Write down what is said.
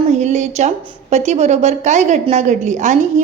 महिलेच्या पतीबरोबर काय घटना घडली आणि ही.